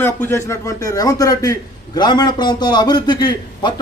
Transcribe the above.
అప్పు చేసినటువంటి రేవంత్ రెడ్డి గ్రామీణ ప్రాంతాల అభివృద్ధికి.